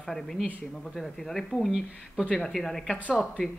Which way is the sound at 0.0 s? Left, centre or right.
Centre.